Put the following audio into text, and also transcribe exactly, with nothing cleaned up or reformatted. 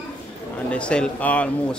And they sell almost.